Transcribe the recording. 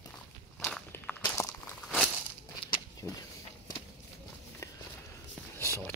Úgyhogy szart.